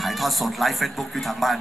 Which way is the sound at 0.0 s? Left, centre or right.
Centre.